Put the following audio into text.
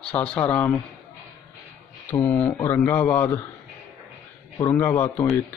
ساسارام توں اورنگ آباد، اورنگ آباد توں ایتھے۔